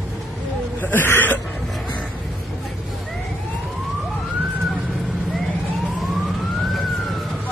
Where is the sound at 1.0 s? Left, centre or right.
Left.